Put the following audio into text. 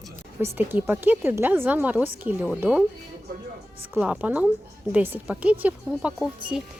Ось такі пакети для заморозки льоду з клапаном. 10 пакетів в упаковці.